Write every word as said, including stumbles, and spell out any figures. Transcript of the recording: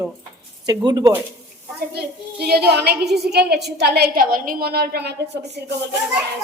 সে good boy. আচ্ছা, তুই তুই যদি অনেক কিছু শিখে গেছিস, তাহলে এইটা বল, নিউমোনো ultra microscopic silico volcano.